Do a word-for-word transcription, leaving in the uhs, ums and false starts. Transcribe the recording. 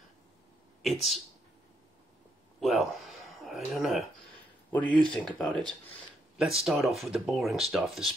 It's, well, I don't know. What do you think about it? Let's start off with the boring stuff, the